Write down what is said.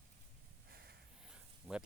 หมด